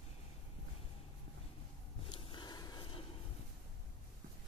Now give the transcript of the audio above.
(no speech)